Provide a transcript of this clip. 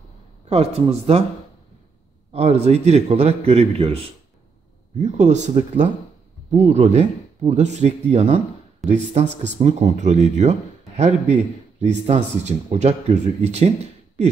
Kartımızda arızayı direkt olarak görebiliyoruz. Büyük olasılıkla bu röle burada sürekli yanan rezistans kısmını kontrol ediyor. Her bir rezistans için, ocak gözü için bir